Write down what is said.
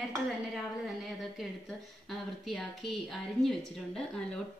നേരത്തെ തന്നെ രാവിലെ തന്നെ അതൊക്കെ എടുത്ത് വൃത്തിയാക്കി അരിഞ്ഞു വെച്ചിട്ടുണ്ട്. നല്ല.